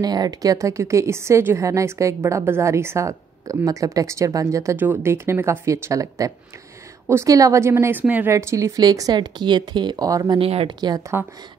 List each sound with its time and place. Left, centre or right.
0.0 s speech: right
4.7 s a woman's voice: right
8.3 s speech: right
10.2 s speech: right